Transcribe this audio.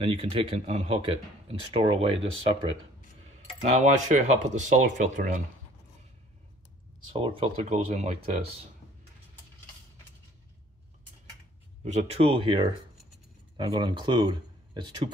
Then you can take and unhook it and store away this separate. Now I want to show you how to put the solar filter in. Solar filter goes in like this. There's a tool here that I'm going to include. It's 2.